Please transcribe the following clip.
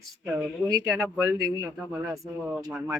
कोणी त्याला बल देऊ नका, मला असं माझं.